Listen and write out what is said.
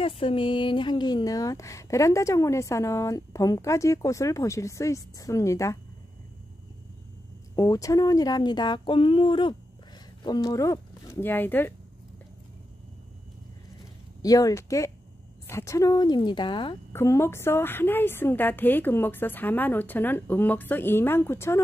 야스민 향기 있는 베란다 정원에서는 봄까지 꽃을 보실 수 있습니다. 5,000원이랍니다. 꽃무릎 이 아이들 10개 4,000원입니다. 금목서 하나 있습니다. 대금목서 45,000원, 은목서 29,000원.